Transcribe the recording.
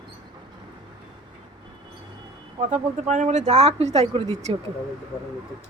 কথা বলতে পারে না বলে যা খুশি তাই করে দিচ্ছে ওকে। কথা বলতে পারে না তো।